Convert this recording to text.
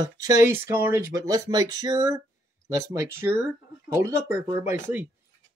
Chase Carnage, but let's make sure. Let's make sure. Hold it up there for everybody to see.